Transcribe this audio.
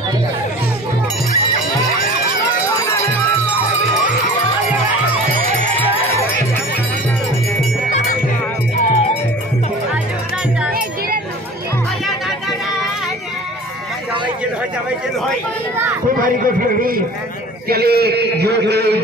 खूप भारी गोष्ट होई. त्याले जो.